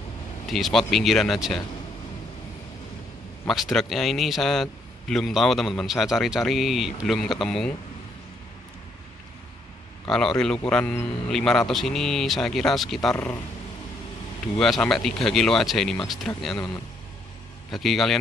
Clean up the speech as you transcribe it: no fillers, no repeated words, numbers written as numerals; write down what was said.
Di spot pinggiran aja. Max dragnya ini saya belum tahu teman-teman, saya cari-cari belum ketemu. Kalau reel ukuran 500 ini saya kira sekitar 2-3 kilo aja ini max dragnya teman-teman. Bagi kalian